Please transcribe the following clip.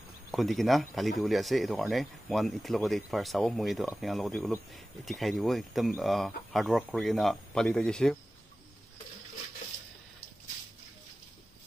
Khundi kena dhali dibole ase. Etu karne moikhan etu logote ekbar sabo, moi etu apni khan logote olop dikhai dibo. Ekdam hard work kuri kena pali thakishe.